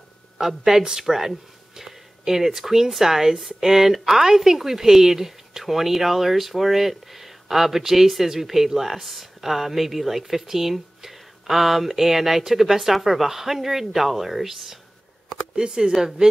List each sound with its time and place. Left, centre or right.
0.4 s speech: centre
15.5 s speech: right